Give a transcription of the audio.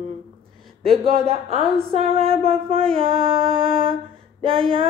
The God that answered by fire, the I